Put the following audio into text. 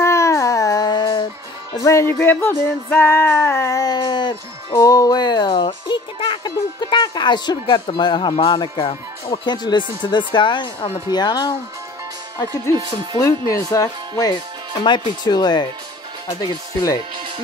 Is when you're crippled inside. Oh, well. I should have got the harmonica. Oh, can't you listen to this guy on the piano? I could do some flute music. Wait, it might be too late. I think it's too late.